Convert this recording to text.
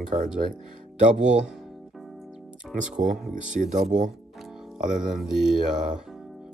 Cards, right? Double. That's cool. You can see a double. Other than the